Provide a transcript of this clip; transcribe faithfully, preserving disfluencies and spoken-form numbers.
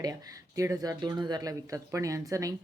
दीड हजार दोन हजारला विकतात, पण यांचं नाही.